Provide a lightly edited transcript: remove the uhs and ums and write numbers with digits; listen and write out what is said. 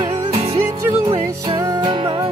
Situation.